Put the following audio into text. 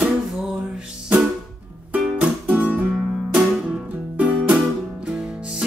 Divorce.